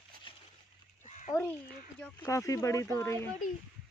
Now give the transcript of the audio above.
और काफ़ी बड़ी तोरई है।